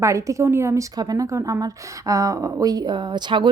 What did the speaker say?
বাড়িতে কেউ নিরামিষ খাবে না, কারণ আমার ওই ছাগল।